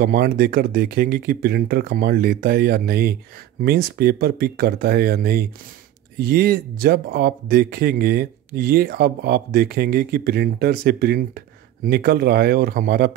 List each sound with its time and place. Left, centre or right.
0.0 s speech: right